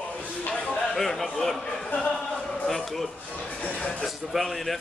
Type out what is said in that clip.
Oh, not good. Not good. This is a valiant effort.